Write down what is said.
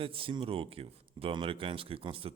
7 років до американської конституції.